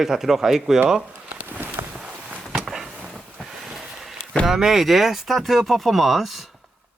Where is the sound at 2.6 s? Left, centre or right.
Centre.